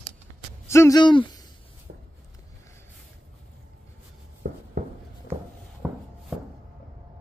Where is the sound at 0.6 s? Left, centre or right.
Centre.